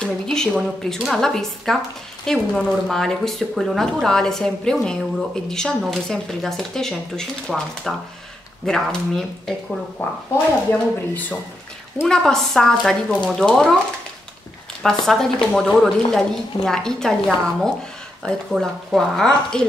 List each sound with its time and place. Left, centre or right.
0.0 s a sound: centre
0.8 s speech: centre
10.0 s speech: left
12.1 s speech: centre
14.8 s speech: centre